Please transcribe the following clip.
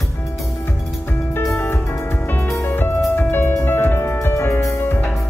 (no speech)